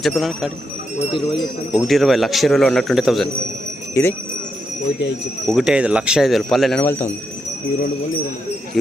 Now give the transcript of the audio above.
చెప్తున్నాను కాడి. 1.20 చెప్తాను. 1.20, 1,20,000, 1,20,000. ఇది? 1.5. 1.5, 1,05,000. పల్లె ఎన్ని వెళ్తుంది? ఈ రెండు బోళ్ళు, ఈ రెండు.